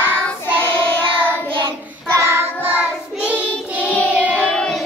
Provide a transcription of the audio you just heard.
I'll say again, God loves me dearly.